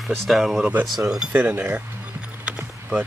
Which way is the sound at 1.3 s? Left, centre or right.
Right.